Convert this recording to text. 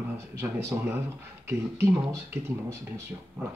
jamais son œuvre, qui est immense, bien sûr. Voilà.